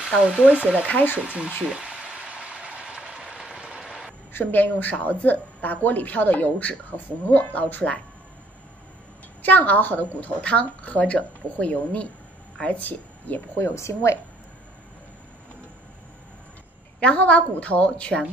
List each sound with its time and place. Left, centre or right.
0.0 s speech: centre
1.2 s speech: right
1.6 s boiling: centre
3.3 s a sound: centre
4.3 s speech: left
9.4 s speech: left
13.6 s speech: left
17.0 s a woman's voice: left